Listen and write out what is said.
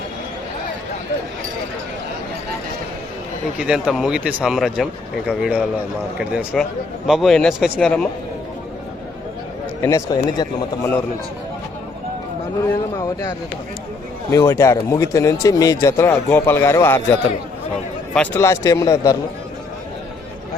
ఇంక ఇదెంత ముగితి సామ్రాజ్యం. ఇంకా వీడియోలో మార్కెట్ తెలుసు. బాబు, ఎన్ని వేసుకొచ్చినారమ్మా? ఎన్ని జతలు మొత్తం మనూరు నుంచి? మనూరు మా ఒకటి ఆరు జతలు. మీ ఒకటి ఆరు. ముగితి నుంచి మీ జతలు, గోపాల్ గారు ఆరు జతలు. ఫస్ట్ లాస్ట్ ఏముండదు ధరలు?